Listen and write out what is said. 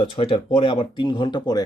6টার পরে আবার 3 ঘন্টা পরে।